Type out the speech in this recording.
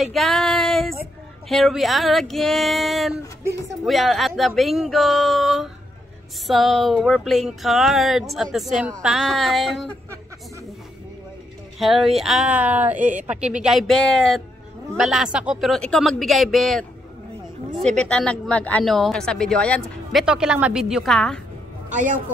Hi guys! Here we are again. We are at the bingo. So, we're playing cards at the same time. Here we are. Eh, pakibigay, Bet. Balasa ko, pero ikaw magbigay, Bet. Si Bet ang nag ano sa video. Ayan. Bet, okay lang ma-video ka? Ayaw ko.